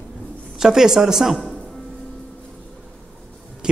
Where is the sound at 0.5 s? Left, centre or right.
Centre.